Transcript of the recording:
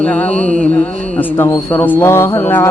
أستغفر الله.